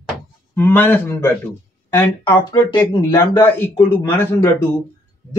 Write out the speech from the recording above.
minus 1 by 2. And after taking lambda equal to minus 1 by 2,